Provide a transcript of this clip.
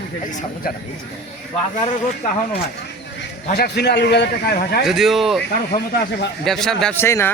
বাজারের রোজ কাহানো হয় ভাষা শুনে আলুর বাজারটা কায় ভাষায় যদিও কারো ক্ষমতা আছে। ব্যবসায়ী না।